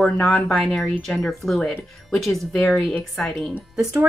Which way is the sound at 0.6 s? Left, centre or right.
Centre.